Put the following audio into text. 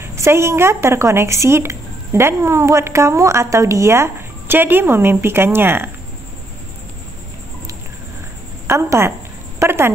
sehingga terkoneksi dan membuat kamu atau dia jadi memimpikannya. 4. Pertanda.